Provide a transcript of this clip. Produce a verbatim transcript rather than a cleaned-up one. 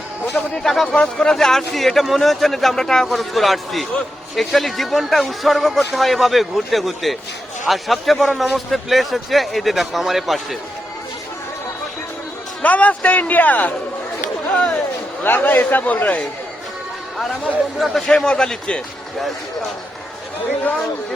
মোটামুটি টাকা খরচ করে যে আসছি, এটা মনে হচ্ছে না যে আমরা টাকা খরচ করে আসছি। অ্যাকচুয়ালি জীবনটা উৎসর্গ করতে হয় এভাবে ঘুরতে ঘুরতে। আর সবচেয়ে বড় নমস্তে প্লেস হচ্ছে এই যে দেখো আমার এ পাশে, নমস্তে ইন্ডিয়া লাগা এসা বল রহে। আর আমার বন্ধুরা তো সেই মজা নিচ্ছে।